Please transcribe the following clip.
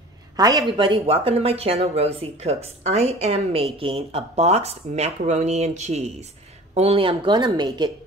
Hi everybody, welcome to my channel, Rosie Cooks. I am making a boxed macaroni and cheese, only I'm gonna make it